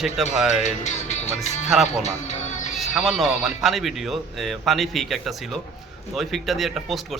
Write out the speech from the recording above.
একটা ভাই মানে খারাপও না, সামান্য মানে funny video, funny ফিক একটা ছিল। তো ওই ফিকটা দিয়ে একটা পোস্ট করছি।